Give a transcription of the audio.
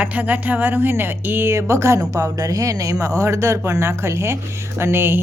ગાંઠા ગાંઠાવાળું હે ને એ બઘાનું પાવડર હે ને એમાં હળદર પણ નાખેલ હે અને.